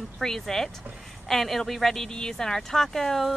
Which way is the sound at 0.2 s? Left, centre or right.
Centre.